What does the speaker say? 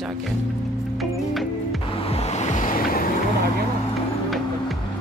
जाके।